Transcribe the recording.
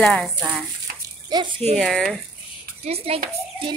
Plaza. Here. Just like.